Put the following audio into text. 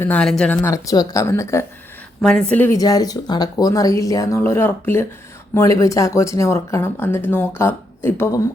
നാലഞ്ചെണ്ണം നിറച്ച് വെക്കാം എന്നൊക്കെ മനസ്സിൽ വിചാരിച്ചു. നടക്കുമോയെന്നറിയില്ല എന്നുള്ളൊരു ഉറപ്പിൽ മുകളിൽ പോയി ചാക്കോച്ചനെ ഉറക്കണം, എന്നിട്ട് നോക്കാം. ഇപ്പം.